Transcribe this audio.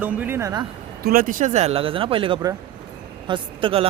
डोंबिवली ना ना तुला तिशाच जायला लागायचं ना पहिले कपडं हस्तकला.